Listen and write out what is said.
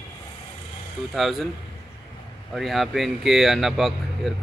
2000। और यहाँ पे इनके अन्ना पार्क।